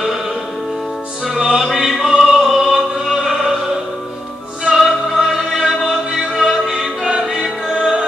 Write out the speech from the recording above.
Slavimo te, zahvaljujemo ti radi velike.